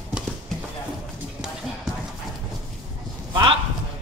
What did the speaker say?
Pháp.